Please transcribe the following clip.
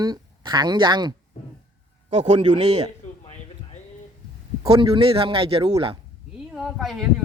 ถังยัง ก็คนอยู่นี่อะ สูบใหม่เป็นไหน คนอยู่นี่ทำไงจะรู้ล่ะ นี่มองไปเห็นอยู่